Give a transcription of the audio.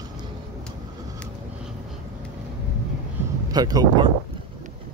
Petco Park.